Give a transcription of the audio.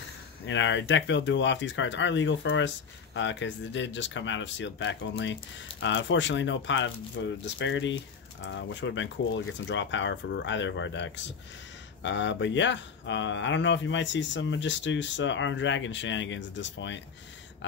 In our deck build duel off, these cards are legal for us because they did just come out of sealed pack only. Unfortunately, no Pot of Disparity, which would have been cool to get some draw power for either of our decks. But yeah, I don't know if you might see some Magistus Armed Dragon shenanigans at this point.